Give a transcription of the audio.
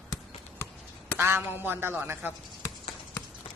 ตามองบอลตลอดนะครับ